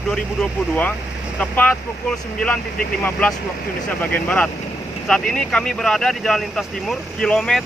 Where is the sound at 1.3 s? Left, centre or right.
Left.